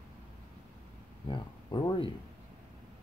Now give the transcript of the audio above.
Now, where were you?